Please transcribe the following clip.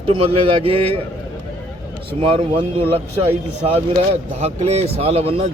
ಮೊದಲನೇದಾಗಿ ಸುಮಾರು 1,05,000 ದಾಖಲೆ ಸಾಲವನ್ನು.